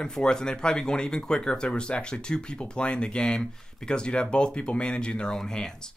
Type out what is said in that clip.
And forth, and they'd probably be going even quicker if there was actually two people playing the game, because you'd have both people managing their own hands.